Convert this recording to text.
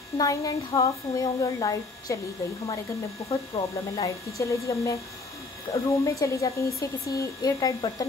9.5 हुए होंगे और लाइट चली गई। हमारे घर में बहुत प्रॉब्लम है लाइट की। चले जी, अब मैं रूम में चली जाती हूँ, इसे किसी एयर टाइट बर्तन।